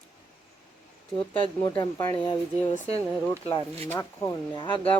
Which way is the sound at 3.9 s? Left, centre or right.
Centre.